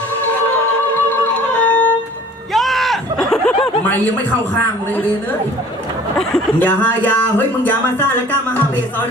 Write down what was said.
ไม่ยังไม่เข้าข้างเลยเลย อย่าหายาเฮ้ยมึงอย่ามาซ่าแล้วกล้ามาห้าเบสอน